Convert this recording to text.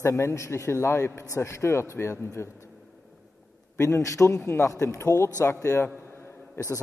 Der menschliche Leib zerstört werden wird. Binnen Stunden nach dem Tod, sagt er, ist es